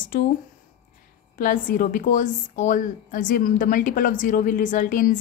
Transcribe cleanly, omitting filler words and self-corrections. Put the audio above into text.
2 plus 0, because all the multiple of 0 will result in